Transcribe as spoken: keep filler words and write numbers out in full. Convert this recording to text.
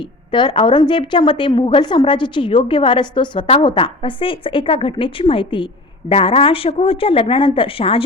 तर औरंगजेबच्या मते मुघल साम्राज्याचे योग्य वारस तो स्वतः होता. असेच एका घटनेची माहिती दारा शकोहच्या लग्नानंतर शहाजहान.